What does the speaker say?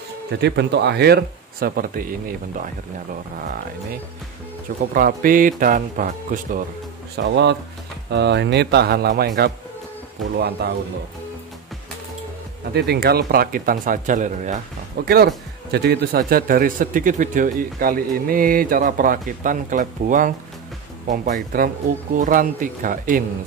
Jadi bentuk akhir seperti ini bentuk akhirnya lur. Nah, ini cukup rapi dan bagus lur. Insya Allah ini tahan lama hingga puluhan tahun lur. Nanti tinggal perakitan saja lur ya. Oke lur, jadi itu saja dari sedikit video kali ini cara perakitan klep buang pompa hidram ukuran 3 in.